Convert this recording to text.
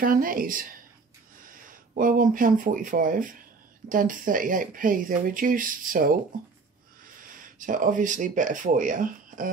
Found these. Well, £1.45 down to 38p. They're reduced salt, so obviously better for you.